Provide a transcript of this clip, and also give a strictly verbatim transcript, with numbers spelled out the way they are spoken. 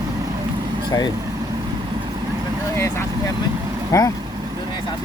ใส่ เอสามสิบแอมป์ไหม ฮะ เครื่องแอร์สาม